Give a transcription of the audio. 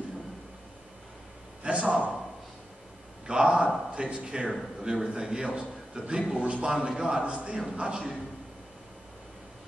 That's all. God takes care of everything else. The people responding to God, it's them, not you.